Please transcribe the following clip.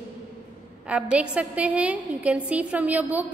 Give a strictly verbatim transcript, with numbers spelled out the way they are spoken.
आप देख सकते हैं, you can see from your book.